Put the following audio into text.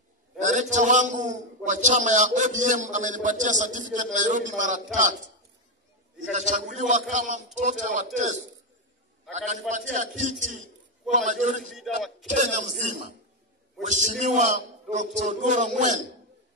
Director wangu wa chama ya ODM amenipatia certificate Nairobi mara tatu, nikachaguliwa kama mtoto wa Teso, akanipatia kiti kuwa majority leader wa Kenya mzima, Mheshimiwa Dr. Oduor Ong'wen.